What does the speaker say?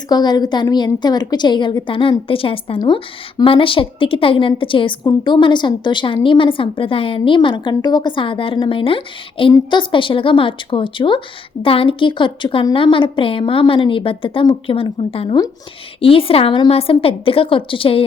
చేసుకోగలుగుతాను, ఎంతవరకు చేయగలుగుతానో అంతే చేస్తాను. మన శక్తికి తగినంత చేసుకుంటూ మన సంతోషాన్ని, మన సంప్రదాయాన్ని మనకంటూ ఒక సాధారణమైన ఎంతో స్పెషల్గా మార్చుకోవచ్చు. దానికి ఖర్చు కన్నా మన ప్రేమ, మన నిబద్ధత ముఖ్యం అనుకుంటాను. ఈ శ్రావణ మాసం పెద్దగా ఖర్చు.